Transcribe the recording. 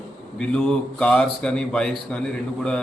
వీళ్ళు కార్స్ కానీ బైక్స్ కానీ రెండు కూడా.